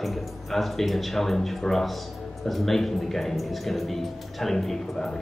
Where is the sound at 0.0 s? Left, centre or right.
Centre.